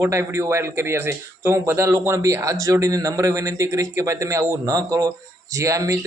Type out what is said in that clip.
ખોટા video viral કરી રહ્યા છે. તો હું બધા લોકોને બે હાથ જોડીને નમ્ર વિનંતી કરીશ કે ભાઈ, તમે આવું ન કરો. જે આ મિત્ર.